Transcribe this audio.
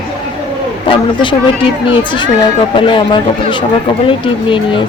আমরা তো সবাই টিপ নিয়েছি, সোনার কপালে, আমার কপালে, সবার কপালে টিপ নিয়ে নিয়েছি।